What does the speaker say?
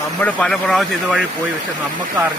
നമ്മൾ പല പ്രാവശ്യം ഇതുവഴി പോയി, പക്ഷെ നമുക്ക്.